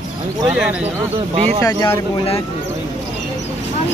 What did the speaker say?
20,000 बोला।